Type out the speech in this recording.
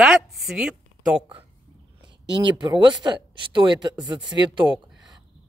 За цветок. И не просто, что это за цветок,